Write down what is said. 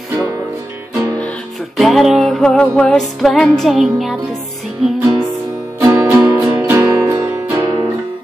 Floor. For better or worse, blending at the seams.